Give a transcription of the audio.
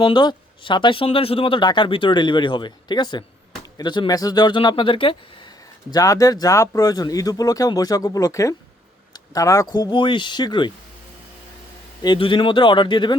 বন্ধ। 27 রমজান শুধুমাত্র ঢাকার ভিতরে ডেলিভারি হবে, ঠিক আছে? এটা হচ্ছে মেসেজ দেওয়ার জন্য আপনাদেরকে। যাদের যা প্রয়োজন ঈদ উপলক্ষে এবং বৈশাখ উপলক্ষে, তারা খুবই শীঘ্রই এই দুদিনের মধ্যে অর্ডার দিয়ে দেবেন।